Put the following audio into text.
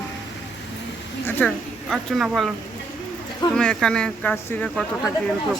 আচ্ছা অর্চনা, বলো, তুমি এখানে কাজ শিখে কতটা কি ইমপ্রুভ?